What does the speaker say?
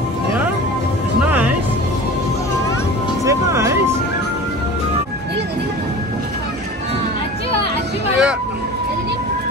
Yeah, it's nice. Is it nice? Yeah.